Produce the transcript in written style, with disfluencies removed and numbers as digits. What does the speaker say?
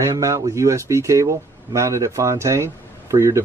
Ram mount with USB cable mounted at Fontaine for your device.